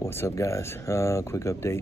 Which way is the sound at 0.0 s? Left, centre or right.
Centre.